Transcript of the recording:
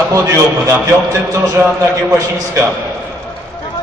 Podium na piątym torze Anna Kiełbasińska.